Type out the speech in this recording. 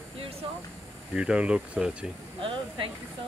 Years old. You don't look 30. Oh, thank you so